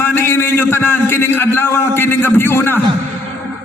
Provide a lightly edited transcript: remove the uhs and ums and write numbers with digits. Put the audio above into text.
Ninyo tanan kining adlaw, kining gabi una.